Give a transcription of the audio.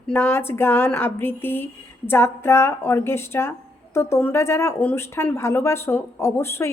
নাচ, গান, আবৃত্তি, যাত্রা, অর্কেস্ট্রা। তো তোমরা যারা অনুষ্ঠান ভালোবাসো অবশ্যই।